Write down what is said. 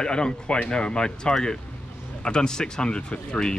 I don't quite know. My target, I've done 600 for 3.